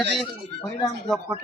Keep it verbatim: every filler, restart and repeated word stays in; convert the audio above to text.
হরিনাম জপ করতে।